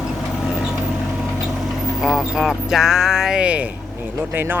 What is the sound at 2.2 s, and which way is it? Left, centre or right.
Speech, centre.